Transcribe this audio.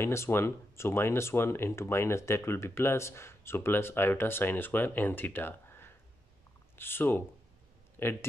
Minus 1, so minus 1 into minus, that will be plus, so plus iota sine square n theta. So at